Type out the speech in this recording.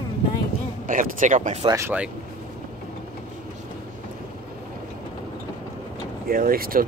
I have to take off my flashlight. Yeah, they still